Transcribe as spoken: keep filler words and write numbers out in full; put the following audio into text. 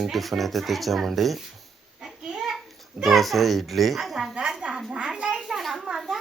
Tiffin అయితే తెచ్చామండి, దోశ, ఇడ్లీ.